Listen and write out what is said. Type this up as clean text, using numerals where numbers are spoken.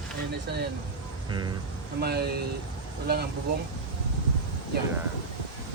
Ayun, isa na yan. Na may wala nang bubong. Yan. Yeah.